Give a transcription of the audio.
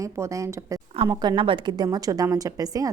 పోతాయని చెప్పేసి ఆ మొక్కన్నా బతికిద్దేమో చూద్దామని చెప్పేసి.